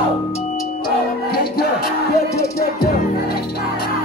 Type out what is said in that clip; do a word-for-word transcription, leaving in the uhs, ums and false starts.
Yeah, yeah, yeah, yeah, yeah.